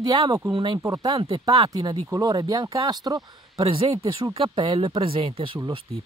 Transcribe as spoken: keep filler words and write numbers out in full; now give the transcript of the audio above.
Vediamo con una importante patina di colore biancastro presente sul cappello e presente sullo stipite.